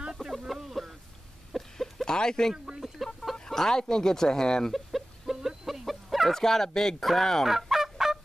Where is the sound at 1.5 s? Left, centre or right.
Centre.